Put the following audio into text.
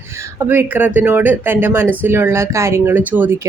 അപ്പോൾ വിക്രത്തിനോട് തന്റെ മനസ്സിലുള്ള കാര്യങ്ങൾ ചോദിക്കണം.